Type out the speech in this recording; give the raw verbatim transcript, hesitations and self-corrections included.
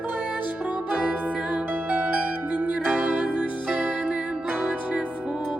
Лиш пробився, він ні разу ще не бачив свого.